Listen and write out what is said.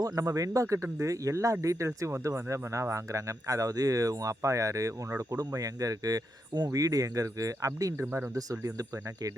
நம்ம வெண்பா கிட்ட இருந்து எல்லா டீட்டெயில்ஸையும் வந்து வந்து வாங்குறாங்க. அதாவது உன் அப்பா யாரு, உன்னோட குடும்பம் எங்கே இருக்குது, உன் வீடு எங்கே இருக்குது அப்படின்ற மாதிரி வந்து சொல்லி வந்து இப்போ என்ன கேட்டு.